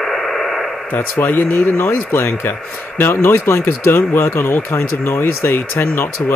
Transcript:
That's why you need a noise blanker. Now, noise blankers don't work on all kinds of noise. They tend not to work.